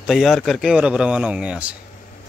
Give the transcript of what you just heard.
तैयार करके और अब रवाना होंगे यहाँ से।